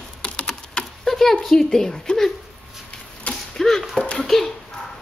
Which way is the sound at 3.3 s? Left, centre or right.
Centre.